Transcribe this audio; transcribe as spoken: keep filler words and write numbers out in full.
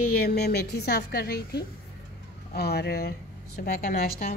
ये मैं मेथी साफ़ कर रही थी और सुबह का नाश्ता।